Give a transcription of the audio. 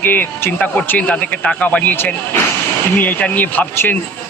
চিন্তা করছেন, তাদেরকে টাকা বাড়িয়েছেন, তিনি এটা নিয়ে ভাবছেন।